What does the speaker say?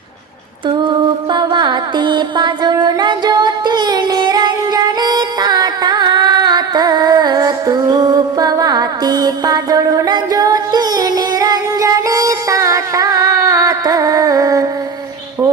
तूप वाती पाजळून ज्योती निरंजनी ताटात, तूप वाती पाजळून ज्योती निरंजनी ताटात.